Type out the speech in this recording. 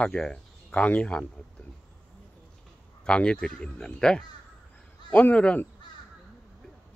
강의한 어떤 강의들이 있는데, 오늘은